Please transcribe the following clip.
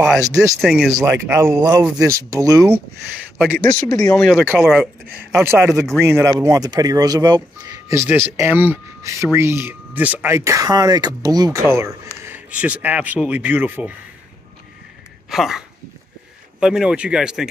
This thing is like, I love this blue. Like, this would be the only other color outside of the green that I would want the Petty Roosevelt is this M3, this iconic blue color. It's just absolutely beautiful. Huh. Let me know what you guys think.